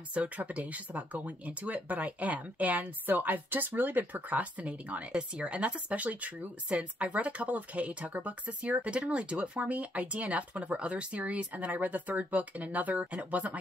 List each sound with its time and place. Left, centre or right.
0.2 s speech: right